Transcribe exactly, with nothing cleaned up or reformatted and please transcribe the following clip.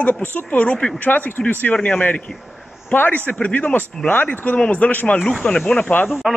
Ga povsod po Evropi, včasih tudi v Severni Ameriki. Pari se predvidoma spomladi, tako da bomo zdajle še malo lufta, ne bo napadel.